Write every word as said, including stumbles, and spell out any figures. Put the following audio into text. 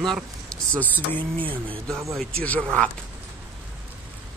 Со свининой. Давайте жрать.